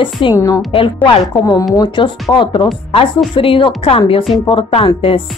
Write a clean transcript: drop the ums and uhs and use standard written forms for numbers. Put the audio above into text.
Signo, el cual, como muchos otros, ha sufrido cambios importantes.